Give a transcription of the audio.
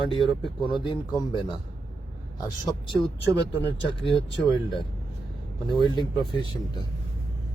ইউরোপে কোনোদিন কমবে না। আর সবচেয়ে উচ্চ বেতনের চাকরি হচ্ছে ওয়েল্ডার, মানে ওয়েল্ডিং প্রফেশনটা।